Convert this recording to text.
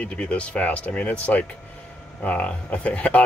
Need to be this fast. I mean, it's like, I think